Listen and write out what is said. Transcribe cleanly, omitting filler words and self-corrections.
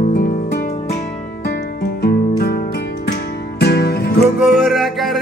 Gogo.